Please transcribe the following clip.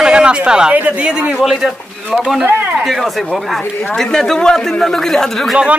নাস্তালা। এটা দিয়ে দিবি বলে যে লগন পিটে গেল সেই ভোগ দিছে। জিতনে দুবু আর তিন লোকের হাত ঢুকে। লগন।